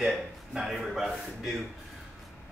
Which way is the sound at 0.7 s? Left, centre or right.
Centre.